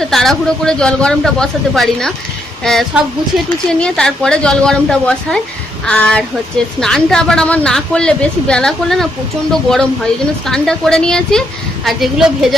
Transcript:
তাড়াহুড়ো করে জল গরমটা বসাতে পারি না, সব গুছিয়ে টুছিয়ে নিয়ে তারপরে জল গরমটা বসাই। আর হচ্ছে স্নানটা আবার আমার না করলে, বেশি বেলা করলে না প্রচণ্ড গরম হয়, ওই জন্য স্নানটা করে নিয়েছি। আর যেগুলো ভেজা।